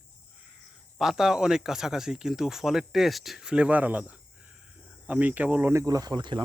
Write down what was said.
পাতা অনেক কাছাকাছি, কিন্তু ফলের টেস্ট, ফ্লেভার আলাদা। আমি কেবল অনেকগুলো ফল খেলাম।